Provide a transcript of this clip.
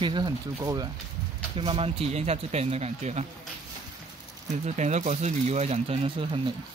其实很足够的，就慢慢体验一下这边的感觉啊。就这边如果是旅游来讲，真的是很美。